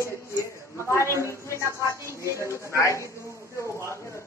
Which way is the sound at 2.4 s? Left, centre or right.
Left.